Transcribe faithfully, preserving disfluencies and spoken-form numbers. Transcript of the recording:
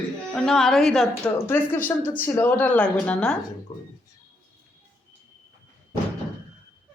ওর নাম আরোহী দত্ত। প্রেসক্রিপশন তো ছিল, ওটার লাগবে না? না। করে দিচ্ছি।